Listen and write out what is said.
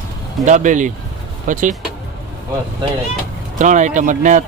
દાબેલી, પછી બસ ત્રણ આઈટમ. ત્રણ આઈટમ. એટલે.